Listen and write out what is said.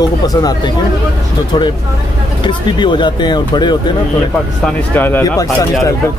लोगों को पसंद आते हैं जो थोड़े क्रिस्पी भी हो जाते हैं और बड़े होते हैं ना। ये पाकिस्तानी स्टाइल है। ये पाकिस्तानी स्टाइल।